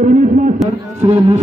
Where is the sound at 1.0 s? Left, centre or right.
Right.